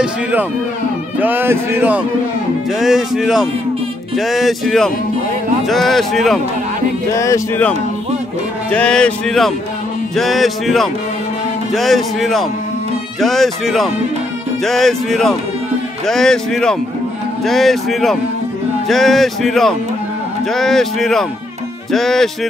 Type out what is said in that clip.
Shriram, Jai Shriram, Jai Shriram, Jai Shriram, Jai Shriram, Jai Shriram, Jai Shriram, Jai Shriram, Jai Shriram, Jai Shriram, Jai Shriram, Jai Shriram, Jai Shriram, Jai Shriram, Jai Shriram, Jai Shriram, Jai Shriram.